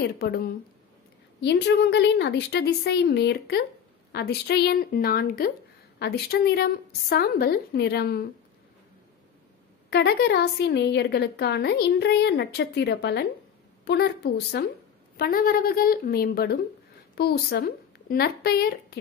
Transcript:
ஏற்படும். இன்று உங்களின் அதிர்ஷ்ட திசை மேற்கு. அதிர்ஷ்ட எண் 4. அதிர்ஷ்ட நிறம் சாம்பல் நிறம். கடகராசி நேயர்களுக்கான இன்றைய நட்சத்திர பலன். புனர்பூசம், பணவரவுகள் மேம்படும். பூசம், நற்பெயர்.